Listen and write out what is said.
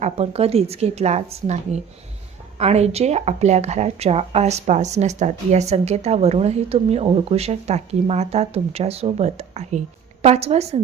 आपण कधीच घेतलाच नाही आणि जे आपल्या घराच्या आसपास नसतात. या संकेतावरूनही तुम्ही ओळखू शकता की माता तुमच्यासोबत आहे. पाचवा.